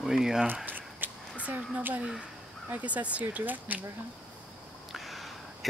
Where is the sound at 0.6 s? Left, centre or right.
Right.